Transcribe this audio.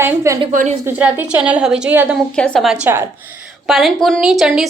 Prime 24 news Gujarati channel. હવે જોઈએ આજના મુખ્ય સમાચાર. પાલનપુરની ચંડી.